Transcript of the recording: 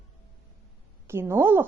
Кінолог.